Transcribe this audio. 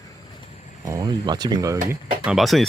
이 맛집인가 여기? 아, 맛은 있.